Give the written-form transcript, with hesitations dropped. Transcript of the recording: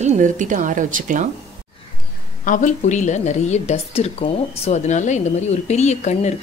நிறுத்திட்டு ஆற வச்சுக்கலாம். அவல் பொரியில் நிறைய டஸ்ட் இருக்கும். ஸோ அதனால இந்த மாதிரி ஒரு பெரிய கண் இருக்கு.